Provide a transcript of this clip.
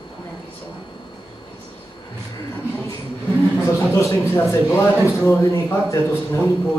Собственно, то, что инфляция была, это установленный факт, это установили по